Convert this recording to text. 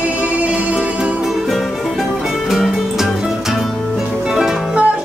Mas